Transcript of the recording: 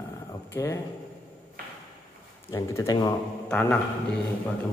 Okey. Dan kita tengok tanah di bahagian.